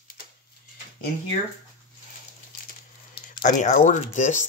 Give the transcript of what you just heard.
In here, I mean, I ordered this.